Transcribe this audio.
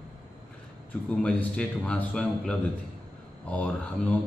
चूँकि मजिस्ट्रेट वहाँ स्वयं उपलब्ध थे और हम लोगों।